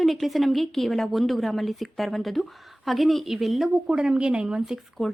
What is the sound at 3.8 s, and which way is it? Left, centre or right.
Speech, right.